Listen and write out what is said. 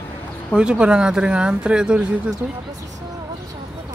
Oh, itu pada ngantri-ngantri itu di situ tuh.